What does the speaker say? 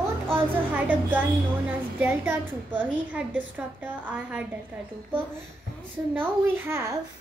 Both also had a gun known as Delta Trooper. He had Disruptor, I had Delta Trooper. So now we have.